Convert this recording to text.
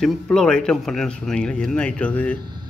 சிம்பிளாக ஒரு ஐட்டம் பண்ணுறேன்னு சொன்னீங்களே, என்ன ஐட்டம் அது?